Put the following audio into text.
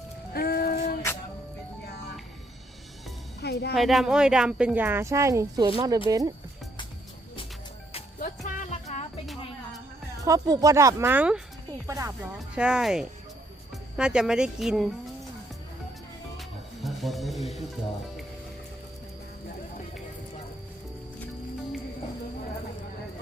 เออ ไผ่ดำ ไผ่ดำอ้อยดำเป็นยาใช่นี่ สวยมากเลยเบนซ์ รสชาติล่ะคะ เป็นยังไงคะ เขาปลูกประดับมั้ง ปลูกประดับเหรอ ใช่ น่าจะไม่ได้กิน ข้างบนไม่มีที่จอด